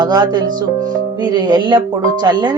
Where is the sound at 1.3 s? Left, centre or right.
Centre.